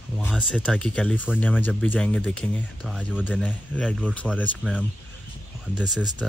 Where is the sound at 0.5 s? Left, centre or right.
Centre.